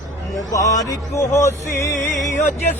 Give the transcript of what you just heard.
مبارک ہوسی او جس۔